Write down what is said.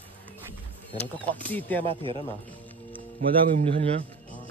हेर त कति त्यहाँ माथि हेर न। मजाको इम्ली छ नि यहाँ।